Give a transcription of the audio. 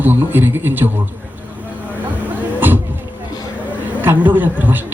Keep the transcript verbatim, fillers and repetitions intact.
ಪೊಣ್ಣು ಇರೆಗೆ ಎಂಚ ಬೋಡು? ಕಂಡುಗ ಫಸ್ಟ್.